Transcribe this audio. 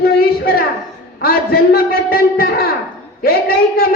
ಈಶ್ವರ. ಆ ಜನ್ಮ ಕೊಟ್ಟಂತಹ ಏಕೈಕ.